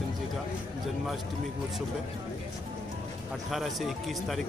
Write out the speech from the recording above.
जी का जन्माष्टमी उत्सव है। 18 से 21 तारीख।